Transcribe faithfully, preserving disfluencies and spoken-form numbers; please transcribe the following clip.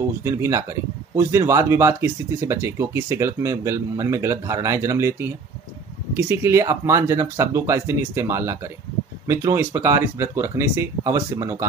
उस दिन भी ना करें। उस दिन वाद विवाद की स्थिति से बचें, क्योंकि इससे गलत में गल, मन में गलत धारणाएं जन्म लेती हैं। किसी के लिए अपमानजनक शब्दों का इस दिन इस्तेमाल ना करें। मित्रों, इस प्रकार इस व्रत को रखने से अवश्य मनोकामना।